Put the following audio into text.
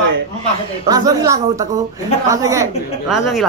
Maksudnya Langsung hilang utekku. Maksudnya langsung hilang.